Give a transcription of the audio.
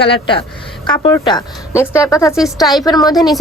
কালারটা, কাপড়টা। নেক্সট একটা থাকছে স্টাইপের মধ্যে, নিচে।